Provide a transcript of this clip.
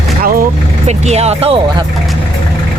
เขาเป็นเกียร์ออโต้ครับ